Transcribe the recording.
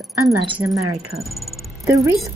and Latin America. The risk